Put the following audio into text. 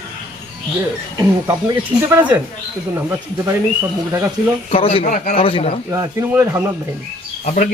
যে আপনাকে চিনতে পেরেছেন? কিন্তু না, আমরা চিনতে পারিনি, সব মুখ ঢাকা ছিল। কারা ছিল? কারা ছিল? তৃণমূলের হামনাত বাহিনী। আপনার।